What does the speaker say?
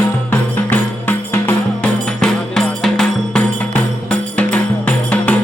(no speech)